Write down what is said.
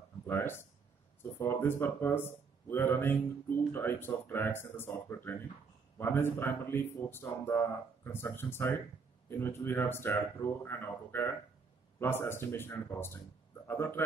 Employers. So for this purpose, we are running two types of tracks in the software training. One is primarily focused on the construction side, in which we have STAAD Pro and AutoCAD, plus estimation and costing. The other track